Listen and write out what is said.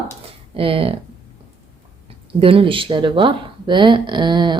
Gönül işleri var ve